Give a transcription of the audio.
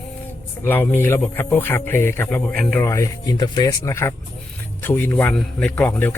เรามีระบบ Apple CarPlay กับระบบ Android Interface นะครับ 2 in 1 ในกล่องเดียวกัน